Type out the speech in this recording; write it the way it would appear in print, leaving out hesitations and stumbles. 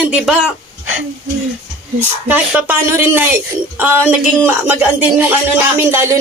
Di ba? Kahit papaano rin na naging magaan din yung ano namin, lalo.